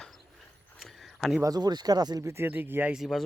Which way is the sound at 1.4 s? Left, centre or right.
Right.